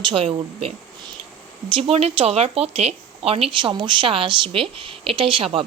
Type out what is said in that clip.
হয়ে উঠবে। জীবনে চলার পথে অনেক সমস্যা আসবে, এটাই স্বাভাবিক।